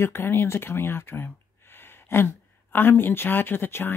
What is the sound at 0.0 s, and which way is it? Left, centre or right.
Speech, left.